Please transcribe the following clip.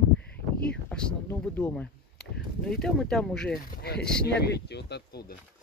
И основного дома. Но и там, и там уже сняты. Видите, вот оттуда.